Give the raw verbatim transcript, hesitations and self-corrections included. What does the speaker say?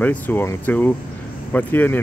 Mai suh ang che u. Pathianin.